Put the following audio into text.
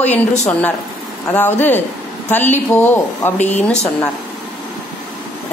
என்று சொன்னார். அதாவது தள்ளி போ அப்படின்னு சொன்னார்.